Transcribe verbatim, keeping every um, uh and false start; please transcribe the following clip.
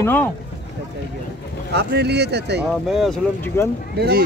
No आपने लिए चाचा? हाँ, मैं असलम चिकन। जी।